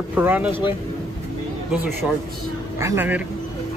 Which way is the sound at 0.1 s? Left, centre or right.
Centre.